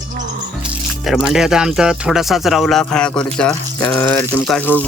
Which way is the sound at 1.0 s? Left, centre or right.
Centre.